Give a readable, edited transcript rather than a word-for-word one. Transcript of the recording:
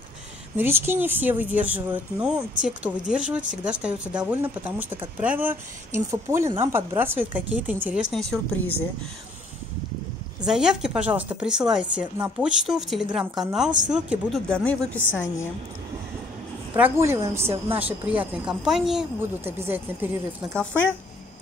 Новички не все выдерживают, но те, кто выдерживает, всегда остаются довольны, потому что, как правило, инфополе нам подбрасывает какие-то интересные сюрпризы. Заявки, пожалуйста, присылайте на почту, в телеграм-канал, ссылки будут даны в описании. Прогуливаемся в нашей приятной компании, будут обязательно перерыв на кафе.